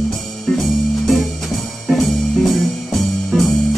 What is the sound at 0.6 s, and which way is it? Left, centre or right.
Music, centre.